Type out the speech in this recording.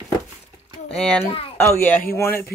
And, oh yeah, he wanted